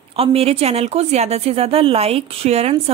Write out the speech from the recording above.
और मेरे चैनल को ज़्यादा से ज़्यादा like, share and